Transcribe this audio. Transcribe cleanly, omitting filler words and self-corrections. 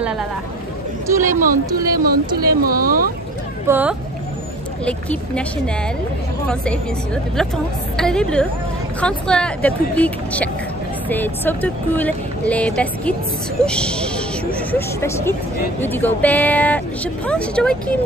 Là là là. Tout le monde, tout le monde, tout le monde pour l'équipe nationale française, bien sûr, vive la France, allez les Bleus, contre la République tchèque. C'est trop, trop cool. Les baskets, baskets, Rudy Gobert, je pense Joakim.